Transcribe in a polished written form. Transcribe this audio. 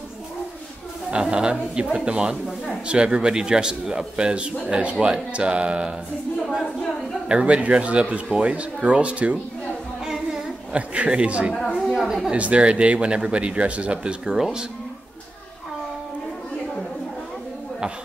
Uh-huh. You put them on? So everybody dresses up as what? Everybody dresses up as boys? Girls too? Uh-huh. Crazy. Is there a day when everybody dresses up as girls?